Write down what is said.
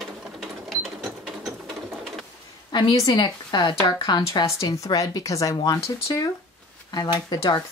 I'm using a dark contrasting thread because I wanted to. I like the dark